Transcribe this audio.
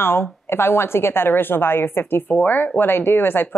If I want to get that original value of 54, what I do is I put